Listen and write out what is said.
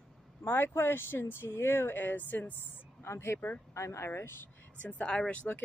My question to you is, since on paper I'm Irish, since the Irish look